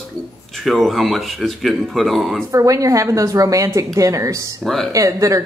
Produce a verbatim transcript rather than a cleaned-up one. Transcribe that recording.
Show how much it's getting put on. For when you're having those romantic dinners. Right. That are